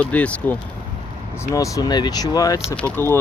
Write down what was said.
Диску зносу не відчувається, по колодці.